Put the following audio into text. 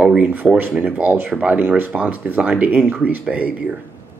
Reinforcement involves providing a response designed to increase behavior.